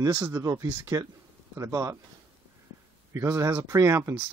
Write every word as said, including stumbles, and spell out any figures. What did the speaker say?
And this is the little piece of kit that I bought. Because it has a preamp and